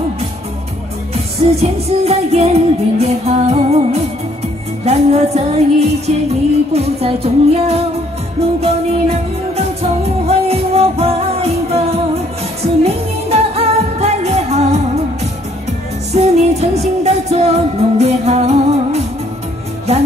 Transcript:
是前世的渊源也好，然而这一切已不再重要。如果你能够重回我怀抱，是命运的安排也好，是你存心的捉弄也好。然。